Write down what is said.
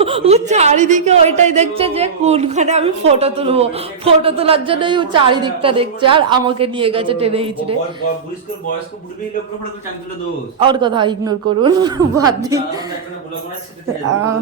ও চারিদিকে ওইটাই দেখছে যে কোনখানে আমি ফটো তুলবো। ফটো তোলার জন্যই ও চারিদিকটা দেখছে আর আমাকে নিয়ে গেছে টেনে হিচড়ে। বয়স্ক বয়স্ক বুড়ি লোকগুলো ফটো তুলছে, আমি তুলে দোষ। ওর কথা ইগনোর করুন, বাদ দিন। একটা ব্লগ বানাচ্ছি, সেটা ঠিক আছে।